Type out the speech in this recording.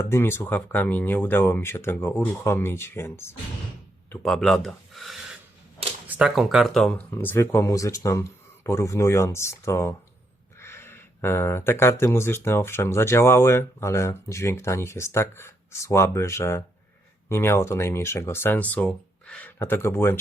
Żadnymi słuchawkami nie udało mi się tego uruchomić, więc dupa blada. Z taką kartą zwykłą muzyczną porównując, to te karty muzyczne owszem zadziałały, ale dźwięk na nich jest tak słaby, że nie miało to najmniejszego sensu. Dlatego byłem